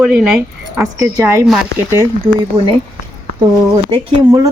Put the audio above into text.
করি নাই, আজকে যাই মার্কেটে দুই বোনে, তো দেখি। মূলত।